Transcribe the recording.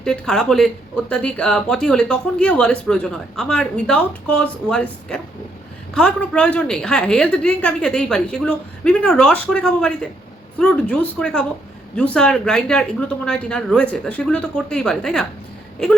TET খারাপ হলে, অত্যাধিক পটি হলে তখন গিয়ে ওআরএস প্রয়োজন হয়। আমার without cause ORS কেন খাবো? খাওয়ার কোনো প্রয়োজন নেই। হ্যাঁ, হেলথ ড্রিঙ্ক আমি খেতেই পারি, সেগুলো বিভিন্ন রস করে খাবো বাড়িতে, ফ্রুট জুস করে খাবো, জুসার, গ্রাইন্ডার এগুলো তো মনে হয় টিনার রয়েছে, তা সেগুলো তো করতেই পারে, তাই না? এগুলো।